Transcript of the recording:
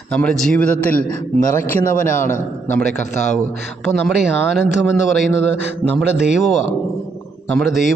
നമ്മുടെ ജീവിതത്തിൽ നിറയ്ക്കുന്നവനാണ് നമ്മുടെ കർത്താവ്. അപ്പോൾ നമ്മുടെ ആനന്ദമെന്ന് പറയുന്നത് നമ്മുടെ ദൈവമാണ്. നമ്മുടെ ദൈവം.